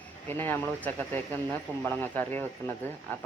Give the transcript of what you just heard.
പിന്നെ നമ്മൾ ഉച്ചക്കത്തേക്ക് ഇന്ന് കുമ്പളങ്ങ കറി വെക്കുന്നത്. അപ്പം.